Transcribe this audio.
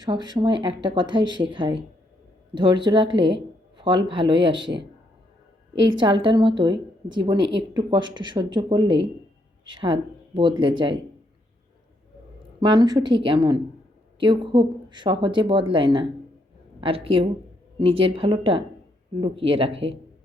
সব সময় একটা কথাই শেখায়, ধৈর্য রাখলে ফল ভালোই আসে। এই চালটার মতোই জীবনে একটু কষ্ট সহ্য করলেই স্বাদ বদলে যায়। মানুষও ঠিক এমন, কেউ খুব সহজে বদলায় না, আর কেউ নিজের ভালোটা লুকিয়ে রাখে।